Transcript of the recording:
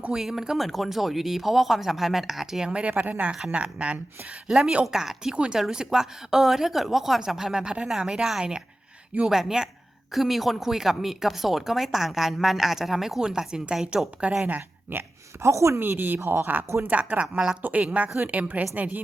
คุยมันก็เหมือนคนโสดอยู่ดี เพราะว่าความสัมพันธ์มันอาจจะยังไม่ได้พัฒนาขนาดนั้น และมีโอกาสที่คุณจะรู้สึกว่า เออ ถ้าเกิดว่าความสัมพันธ์มันพัฒนาไม่ได้เนี่ย อยู่แบบเนี้ย คือมีคนคุยกับโสดก็ไม่ต่างกัน มันอาจจะทำให้คุณตัดสินใจจบก็ได้นะ เนี่ย เพราะคุณมีดีพอค่ะ คุณจะกลับมารักตัวเองมากขึ้น Empress ในที่